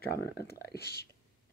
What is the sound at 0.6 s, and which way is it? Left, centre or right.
Speech, left.